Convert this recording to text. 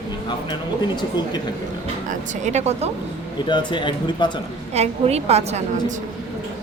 Half ন্যানোর মধ্যে নিচে কলকে থাকবে এটা। আচ্ছা, এটা কত? এটা আছে 1 ভরি 5 আনা। 1 ভরি 5 আনা, আচ্ছা।